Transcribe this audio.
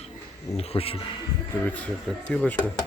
Не хочу дивитися, яка пілочка.